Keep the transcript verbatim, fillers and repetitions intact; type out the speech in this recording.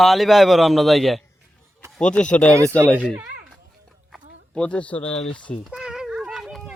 আলি ভাই বড় আমরা যাই গে। পঁচিশশো টাকা বেশি চালাইছি, পঁচিশশো টাকা বেশি।